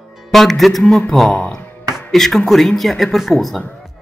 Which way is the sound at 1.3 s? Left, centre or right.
Centre.